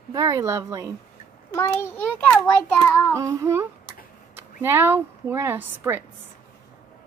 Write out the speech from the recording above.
Very lovely. Mommy, you can wipe that off. Mm-hmm. Now we're gonna spritz.